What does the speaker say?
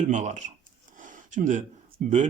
var. Şimdi bölme.